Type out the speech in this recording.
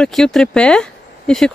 Aqui o tripé e fico